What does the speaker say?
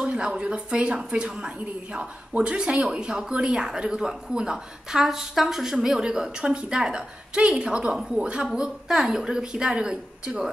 收下来，我觉得非常非常满意的一条。我之前有一条歌利亚的这个短裤呢，它当时是没有这个穿皮带的。这一条短裤它不但有这个皮带这个。